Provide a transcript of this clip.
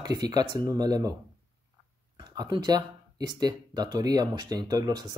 Sacrificați în numele meu. Atunci este datoria moștenitorilor să